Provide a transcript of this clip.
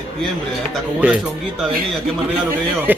Septiembre, hasta con una chonguita venía, qué más regalo que yo.